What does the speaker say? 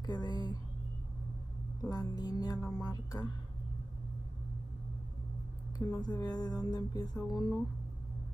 Quede la línea, la marca, que no se vea de dónde empieza uno.